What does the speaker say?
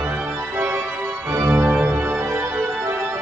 (no speech)